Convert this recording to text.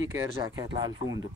كيرجع كيطلع للفوندو.